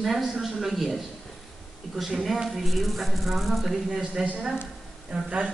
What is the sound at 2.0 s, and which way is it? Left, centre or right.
Speech, centre.